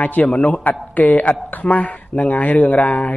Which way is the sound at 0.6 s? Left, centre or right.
Left.